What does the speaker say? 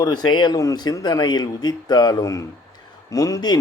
செயலும் சிந்தனையில் உதித்தாலும் முந்தி.